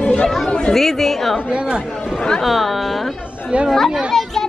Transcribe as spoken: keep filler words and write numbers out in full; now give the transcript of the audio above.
Zizi, oh. Aw. How did I get